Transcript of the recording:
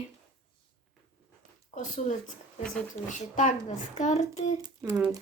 Koszuleczka prezentuje się tak bez karty.